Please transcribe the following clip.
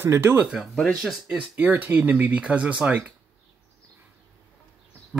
To do with him. But it's irritating to me because it's like,